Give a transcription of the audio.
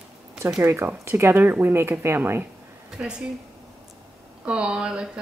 So here we go. Together we make a family. Can I see? Oh, I like that.